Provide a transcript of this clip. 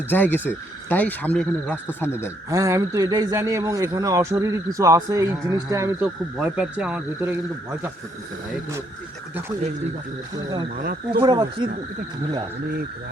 যাই গেছে, তাই সামনে এখানে রাস্তা সামনে দেয়। হ্যাঁ, আমি তো এটাই জানি, এবং এখানে অশরীরী কিছু আছে, এই জিনিসটা আমি তো খুব ভয় পাচ্ছি, আমার ভিতরে কিন্তু ভয় কাজ করতেছে ভাই। একটু দেখো, দেখো, এই মারাত্মক উপরে আবার কি এটা কি অনেক।